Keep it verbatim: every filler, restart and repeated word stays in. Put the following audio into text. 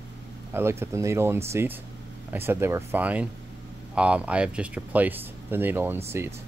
I looked at the needle and seat. I said they were fine. Um, I have just replaced the needle and seat.